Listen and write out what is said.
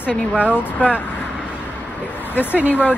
Cineworld, but the Cineworld